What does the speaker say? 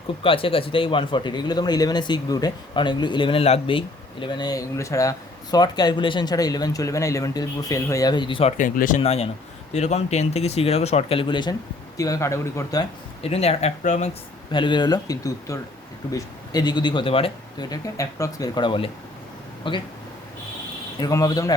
খুব কাছাকাছি, তাই 140। এগুলো তোমরা ইলেভেনে শিখবে উঠে, কারণ এগুলো ইলেভেনে লাগবেই। ইলেভেনে এগুলো ছাড়া, শর্ট ক্যালকুলেশন ছাড়া ইলেভেন চলবে না। 11 12 পুরো ফেল হয়ে যাবে যদি শর্ট ক্যালকুলেশন না জানো। তো এরকম 10 থেকে শিখে রাখো শর্ট ক্যালকুলেশন কীভাবে কাটাকুটি করতে হয়। এটা কিন্তু অ্যাপ্রক্স ভ্যালু বেরোলো, কিন্তু উত্তর একটু বেশি এদিক ওদিক হতে পারে। তো এটাকে অ্যাপ্রক্স বের করা বলে। ওকে, এরকমভাবে তোমরা।